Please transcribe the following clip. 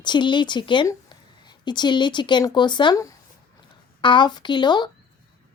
Chilli chicken. ఈ chilli chicken కోసం half kilo.